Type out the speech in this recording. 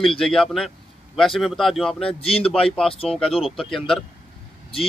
मिल जाएगी आपने। वैसे मैं बता दूं आपने, जींद बाईपास चौक है जो रोहतक के अंदर,